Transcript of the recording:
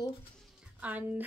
And.